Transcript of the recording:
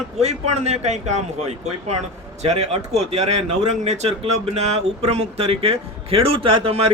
કોઈ પણ ને કંઈ કામ હોય, કોઈ પણ જ્યારે અટકો ત્યારે નવરંગ નેચર ક્લબના ઉપપ્રમુખ તરીકે ખેડૂત આ તમારી.